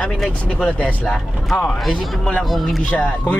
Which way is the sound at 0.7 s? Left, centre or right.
Left.